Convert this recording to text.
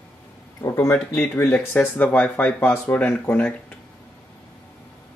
Automatically it will access the Wi-Fi password and connect.